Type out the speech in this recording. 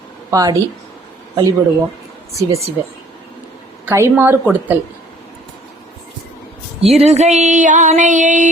பாடி வழிபடுவோம். சிவசிவ. கைமாறு கொடுத்தல். இருகை யானையை.